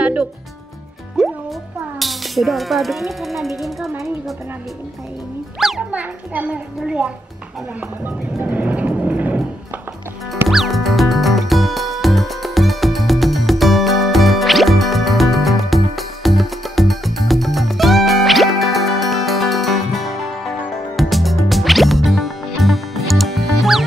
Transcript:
Aduk. Lupa. Udah apa aduk. Ini pernah bikin kemarin juga pernah bikin kayak ini. Teman kita masak dulu ya. Bye.